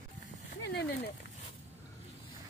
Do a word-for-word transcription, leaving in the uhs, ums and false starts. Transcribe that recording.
នេះនេះនេះ។